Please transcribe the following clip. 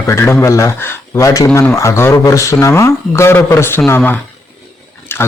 పెట్టడం వల్ల వాటిని మనం అగౌరవపరుస్తున్నామా, గౌరవపరుస్తున్నామా?